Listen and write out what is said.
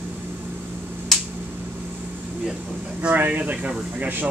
We have to put it back. All right, I got that covered. I got.